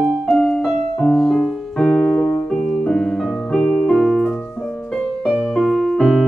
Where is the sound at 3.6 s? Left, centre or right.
Left.